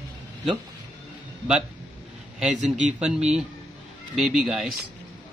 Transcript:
Look, but hasn't given me baby, guys.